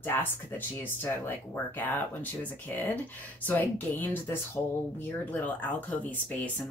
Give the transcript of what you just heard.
desk that she used to like work at when she was a kid. So I gained this whole weird little alcovey space in